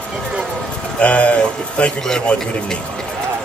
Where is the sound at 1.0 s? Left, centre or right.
Centre.